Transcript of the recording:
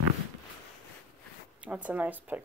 That's a nice picture.